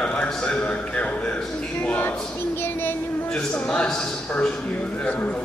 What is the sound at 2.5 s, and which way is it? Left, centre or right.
Child singing, left.